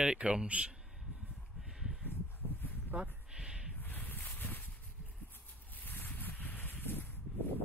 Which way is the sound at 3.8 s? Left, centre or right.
Left.